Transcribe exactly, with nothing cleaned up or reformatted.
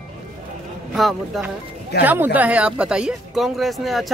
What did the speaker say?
हाँ, मुद्दा है। क्या मुद्दा है आप बताइए। कांग्रेस ने अच्छा।